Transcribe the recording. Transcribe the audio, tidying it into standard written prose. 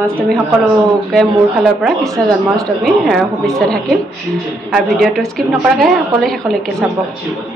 অষ্টমী সকলোকে মোৰ ফালৰ পৰা কৃষ্ণ জন্মাষ্টমীৰ শুভেচ্ছা থাকিল। আৰু ভিডিঅ'টো স্কিপ নকৰাকৈ সকলোৱে শেষলৈকে চাব।